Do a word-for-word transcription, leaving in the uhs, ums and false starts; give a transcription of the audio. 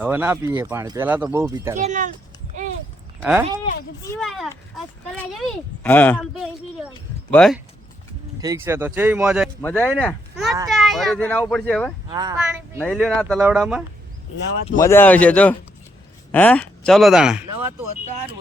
હવે ના પીએ પાણી, પેલા તો બહુ પીતા હતા. હે? હા ભાઈ, ઠીક છે. તો ચેવી મોજ આવી? મજા આવી ને? ફરીથી આવવું પડશે હવે. નહીં લ્યો ના તલાવડામાં મજા આવે છે જો. હે, ચલો તાણા.